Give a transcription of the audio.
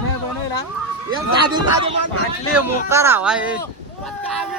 बनवला. साधे साधे. बाटली मोकार हवा आहे.